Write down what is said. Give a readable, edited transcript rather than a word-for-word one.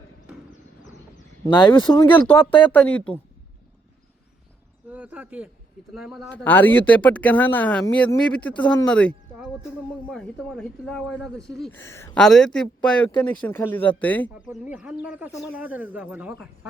नाही, विसरून गेलो तो. आता येताना येतो. ताते, इथं नाही मला आधार. अरे येतोय पटकन. हा ना, हा, मी बी तिथंच हाणणार आहे. अहो, तुम्ही मग इथं मला इथं लावायला लागेल शिरी. अरे, ती पाय कनेक्शन खाली जाते. आपण मी हाणणार कसं? मला आधारच गावाला हो का?